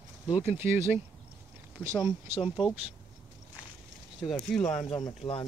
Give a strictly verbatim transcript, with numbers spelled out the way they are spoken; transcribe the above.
A little confusing for some, some folks. Still got a few limes on my lime.